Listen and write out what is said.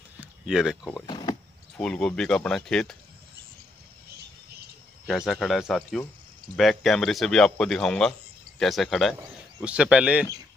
ये देखो भाई फूल गोभी का अपना खेत कैसा खड़ा है साथियों। बैक कैमरे से भी आपको दिखाऊंगा कैसे खड़ा है। उससे पहले।